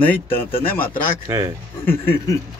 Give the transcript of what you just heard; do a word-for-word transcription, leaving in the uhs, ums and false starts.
Nem tanta, né, Matraca? É.